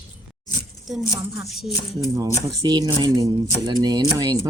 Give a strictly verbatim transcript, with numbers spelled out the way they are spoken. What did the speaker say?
ต้นหอมผักชี ต้นหอมผักชีหน่อยหนึ่งสะระแหน่หน่อย